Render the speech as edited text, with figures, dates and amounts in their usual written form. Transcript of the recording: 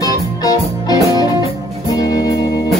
(no speech)